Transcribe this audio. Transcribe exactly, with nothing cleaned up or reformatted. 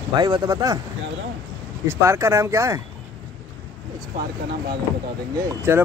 भाई बता बता, क्या बताऊँ, इस पार्क का नाम क्या है? इस पार्क का नाम बाद में बता देंगे। चलो।